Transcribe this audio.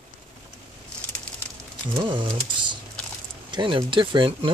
Oh, it's kind of different, no?